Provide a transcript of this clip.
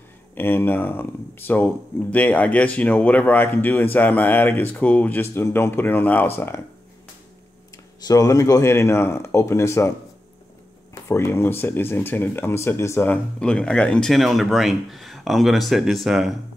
And so they, I guess, you know, whatever I can do inside my attic is cool. Just don't put it on the outside. So let me go ahead and open this up for you. I'm going to set this antenna. I'm going to set this, look, I got antenna on the brain. I'm going to set this.